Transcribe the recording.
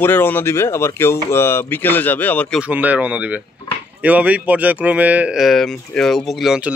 দুপুরে রওনা দিবে, আবার কেউ বিকেলে যাবে, আবার কেউ সন্ধ্যায় রওনা দিবে। এভাবেই পর্যায়ক্রমে উপকূলীয় অঞ্চলে।